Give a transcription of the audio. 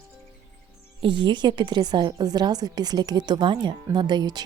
Їх я підрізаю зразу після квітування, надаючи